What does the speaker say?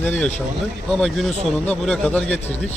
Yaşandı. Ama günün sonunda buraya kadar getirdik.